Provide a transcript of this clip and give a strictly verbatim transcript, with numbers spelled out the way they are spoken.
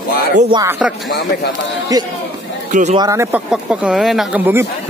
Oh, wareg. Mame gampang. Iki lho suarane pek pek pek enak kembungi.